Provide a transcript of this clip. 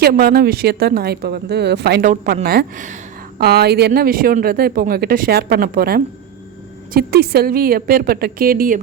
முக்கியமான விஷயத்த நான் இப்போ வந்து ஃபைண்ட் அவுட் பண்ணேன். இது என்ன விஷயன்றதை இப்போ உங்ககிட்ட ஷேர் பண்ண போகிறேன். சித்தி செல்வி எப்பேற்பட்ட கேடி.